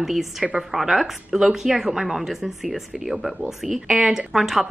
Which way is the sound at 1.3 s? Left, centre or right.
Centre.